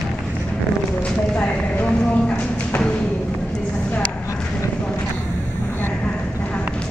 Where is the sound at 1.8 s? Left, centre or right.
Left.